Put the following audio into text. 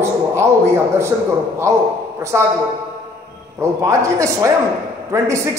उसको, आओ भैया दर्शन करो, आओ प्रसाद लो। प्रभुपाद जी ने स्वयं 26